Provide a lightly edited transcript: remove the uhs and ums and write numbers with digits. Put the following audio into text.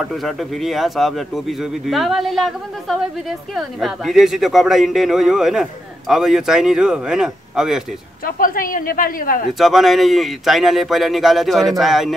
सर्टो सर्टो फेरि यहाँ सब टोपी सोपी दुई। बाबाले लगाएको पनि त सबै विदेशकै हो नि बाबा। विदेशी त कपडा इन्डियन हो यो होइन, अब यो चाइनिज हो होइन, अब यस्तै छ। चप्पल चाहिँ यो नेपाली हो बाबा। यो चप्पल होइन, यो चाइनाले पहिला निकालेको थियो, अहिले।